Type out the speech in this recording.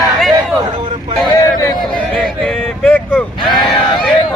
ಬಡವರ ಬೇಕೇ ಬೇಕು.